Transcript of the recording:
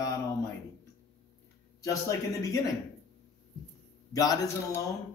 God Almighty. Just like in the beginning, God isn't alone.